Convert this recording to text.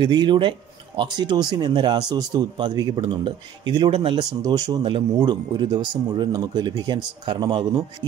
ഇതിലൂടെ ഓക്സിറ്റോസിൻ എന്ന രാസവസ്തു ഉത്പാദിപ്പിക്കപ്പെടുന്നുണ്ട്. ഇതിലൂടെ നല്ല സന്തോഷവും നല്ല മൂഡും ഒരു ദിവസം മുഴുവൻ നമുക്ക് ലഭിക്കാൻ കാരണമാകുന്നു.